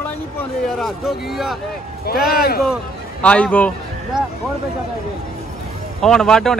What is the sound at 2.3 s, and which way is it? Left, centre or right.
Speech, left.